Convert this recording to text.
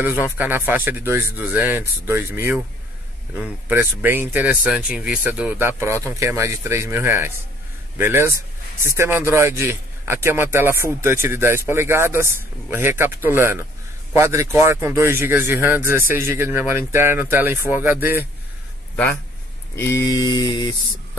Eles vão ficar na faixa de 2.200, 2.000, um preço bem interessante em vista da Proton, que é mais de 3 mil reais. Beleza? Sistema Android, aqui é uma tela full touch de 10 polegadas. Recapitulando, quadricore com 2 GB de RAM, 16 GB de memória interna, tela em Full HD, tá? E